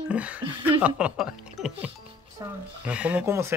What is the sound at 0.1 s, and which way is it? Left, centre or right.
Speech, centre.